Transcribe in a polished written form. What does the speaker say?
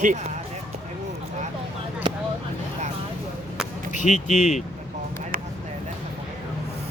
PG